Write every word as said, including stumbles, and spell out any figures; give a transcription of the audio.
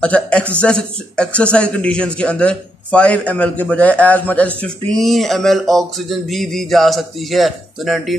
अच्छा, exercise exercise conditions के अंदर five M L के बजाय as much as fifteen M L oxygen भी दी जा सकती है। तो नाइनटीन।